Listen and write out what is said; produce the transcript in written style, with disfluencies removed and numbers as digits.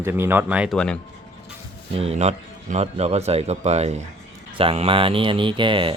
จะมีน็อตไหมตัวหนึ่ง นี่น็อตเราก็ใส่เข้าไป สั่งมานี่อันนี้แค่